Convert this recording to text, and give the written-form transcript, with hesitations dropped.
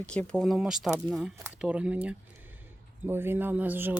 Таке повномасштабне вторгнення, бо війна у нас вже.